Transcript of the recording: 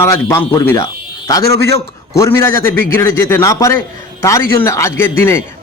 নারাজ বাম কর্মীরা। তাদের অভিযোগ, কর্মীরা যাতে ব্রিগেডে যেতে না পারে তারই জন্য আজকের দিনে।